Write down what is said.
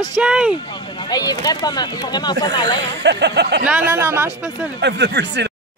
Chien! Il est vraiment pas malin, hein? Non, non, non, mange pas ça, là. I've never seen.